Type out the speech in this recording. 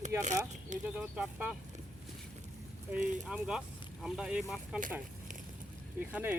ইয়াটা, এই যে ধরো চারটা এই আম গাছ, আমরা এই মাঝখানটায় এখানে।